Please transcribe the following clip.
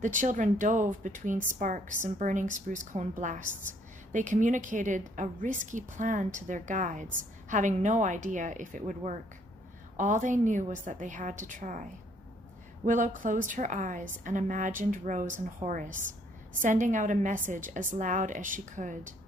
The children dove between sparks and burning spruce cone blasts. They communicated a risky plan to their guides, having no idea if it would work. All they knew was that they had to try. Willow closed her eyes and imagined Rose and Horace, sending out a message as loud as she could.